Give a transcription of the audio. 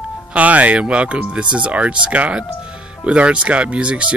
Hi and welcome. This is Art Scott with Art Scott Music.